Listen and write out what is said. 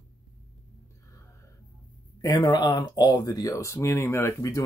And they're on all videos, meaning that I could be doing